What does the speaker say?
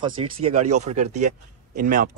Seats ये गाड़ी offer करती है। इनमें आपको।